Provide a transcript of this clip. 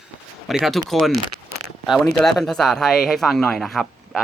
สวัสดีครับทุกคนวันนี้จะแรปเป็นภาษาไทยให้ฟังหน่อยนะครับ